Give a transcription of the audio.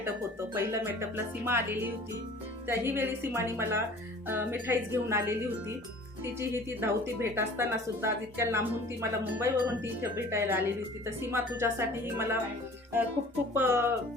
Made up होतं. पहिल्या मेटअपला सीमा आलेली होती. त्याही वेळी सीमाने मला मिठाईच घेऊन आलेली होती. तिची ही ती धावती भेट असताना सुद्धा आज इतक्या लांबून ती मला मुंबईवरून ती इथे भेटायला आलेली होती. तर सीमा, तुझ्यासाठीही मला खूप खूप.